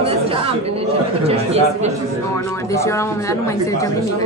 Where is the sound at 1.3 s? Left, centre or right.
Centre.